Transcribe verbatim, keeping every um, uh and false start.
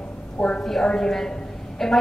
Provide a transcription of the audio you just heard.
Or the argument. It might